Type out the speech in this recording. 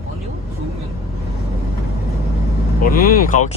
อ๋อนิ้วสูงเลย ผลเขา